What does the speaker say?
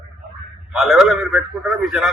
ఆ లెవెల్లో మీరు పెట్టుకుంటారా మీ జనాలు.